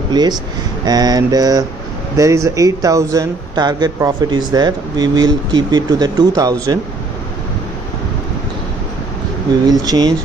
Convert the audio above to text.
Place, and there is 8,000 target profit is there. We will keep it to the 2,000. We will change.